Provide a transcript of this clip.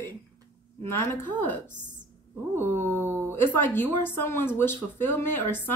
Nine of Cups. Ooh, it's like you are someone's wish fulfillment or